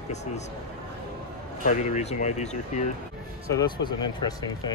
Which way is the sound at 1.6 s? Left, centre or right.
Left.